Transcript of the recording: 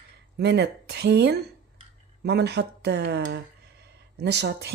من الطحين، ما بنحط نشا.